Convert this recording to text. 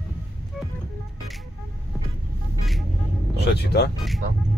Trzeci, tak? No.